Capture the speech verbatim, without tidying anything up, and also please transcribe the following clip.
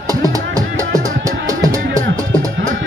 ठीक है ठीक है, हाथी ठीक है।